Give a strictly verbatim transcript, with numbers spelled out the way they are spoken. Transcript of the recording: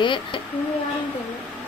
இவங்க யாருன்னு தெரியல.